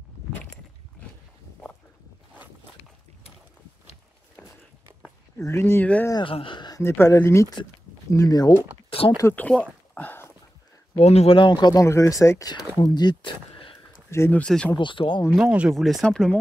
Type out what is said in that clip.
L'univers n'est pas la limite numéro 33. Bon, nous voilà encore dans le Rieussec. Vous me dites, j'ai une obsession pour ce torrent. Non, je voulais simplement